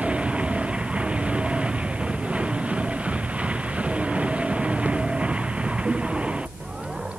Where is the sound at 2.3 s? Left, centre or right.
Right.